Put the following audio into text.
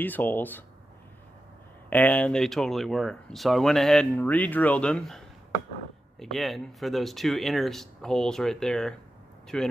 These holes, and they totally were. So I went ahead and redrilled them again for those two inner holes right there, two inner.